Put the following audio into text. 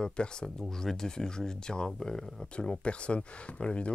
personne. Donc je vais dire, hein, absolument personne dans la vidéo.